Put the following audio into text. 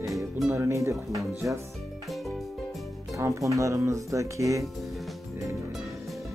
Bunları neyde kullanacağız? Tamponlarımızdaki